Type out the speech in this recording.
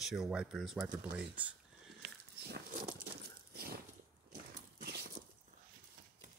Shield wipers, wiper blades.